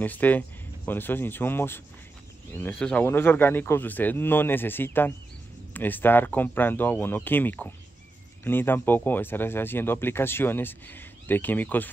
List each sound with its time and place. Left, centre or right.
0.0 s speech: centre